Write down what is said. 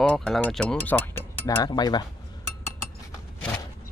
Khả năng chống sỏi đá bay vào.